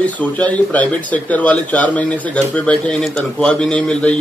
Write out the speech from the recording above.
सोचा ये private sector वाले 4 महीने से घर पे बैठे, इन्हें तनख्वाह भी नहीं मिल रही।